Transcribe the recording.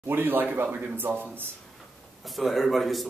What do you like about McGiven's offense? I feel like everybody gets the